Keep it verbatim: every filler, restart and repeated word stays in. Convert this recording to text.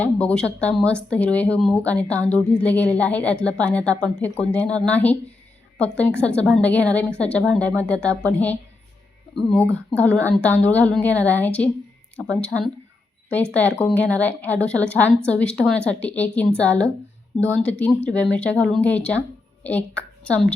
बघू शकता मस्त हिरवे हे मूग आणि तांदूळ भिजले गेलेले आहेत. यातलं पाण्यात आपण फेकून देणार नाही, फक्त मिक्सरचं भांडं घेणार आहे. मिक्सरच्या भांड्यामध्ये आता आपण हे मूग घालून आणि तांदूळ घालून घेणार आहे आणि याची आपण छान पेस्ट तयार करून घेणार आहे. या डोशाला छान चविष्ट होण्यासाठी एक इंच आलं, दोन ते तीन हिरव्या मिरच्या घालून घ्यायच्या, एक चमचा.